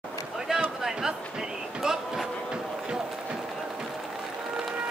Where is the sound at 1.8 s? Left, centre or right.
Centre.